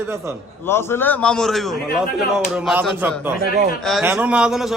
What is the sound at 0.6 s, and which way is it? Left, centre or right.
Speech, centre.